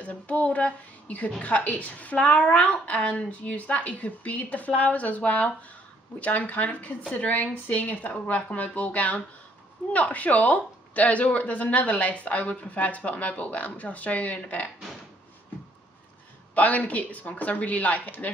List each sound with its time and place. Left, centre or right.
0.0 s a woman's voice: left
16.5 s a woman's voice: left